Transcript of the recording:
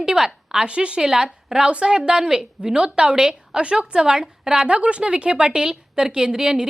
Mungantiwar, Ashish Shelar, Raosaheb Danve, Vinod Tawde, Ashok Chavan, Radhakrishna Vikhe Patil, तर केंद्रीय.